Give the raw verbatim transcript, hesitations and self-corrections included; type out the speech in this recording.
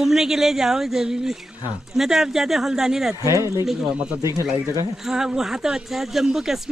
घूमने के लिए जाओ जब भी। हाँ। मैं तो अब ज्यादा हल्द्वानी रहती हूँ। है लेकिन मतलब देखने लायक जगह है। हाँ, वहाँ तो अच्छा है, जम्मू कश्मीर।